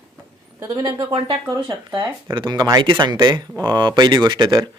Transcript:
तर तुम्ही त्यांना कॉन्टॅक्ट करू शकताय. तर तुमका माहिती सांगते. पहिली गोष्ट तर.